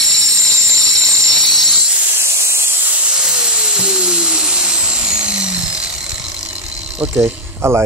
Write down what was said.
Okay, I like.